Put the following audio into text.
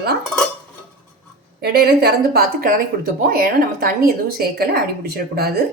இடையில திறந்து பார்த்து கிளறி கொடுத்துப்போம். ஏன்னா நம்ம தண்ணி எதுவும் சேர்க்கலை, அடி பிடிச்சிடக்கூடாது.